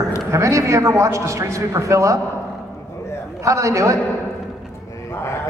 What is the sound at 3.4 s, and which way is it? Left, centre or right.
Speech, right.